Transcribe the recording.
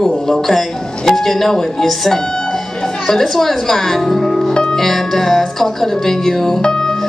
Rule, okay? If you know it, you sing. But this one is mine, and it's called Could Have Been You.